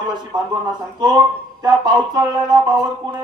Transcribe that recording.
आदिवासी बांधवांना सांगतो, त्या बावचळलेल्या बावनकुळे.